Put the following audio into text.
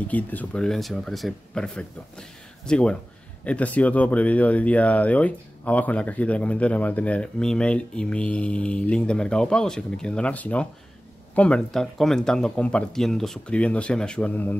Kit de supervivencia me parece perfecto. Así que bueno, este ha sido todo por el video del día de hoy. Abajo en la cajita de comentarios van a tener mi email y mi link de Mercado Pago si es que me quieren donar. Si no, comentando, compartiendo, suscribiéndose, me ayudan un montón.